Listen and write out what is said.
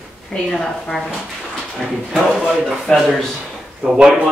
How do you know that far back? I can tell by the feathers. The white one.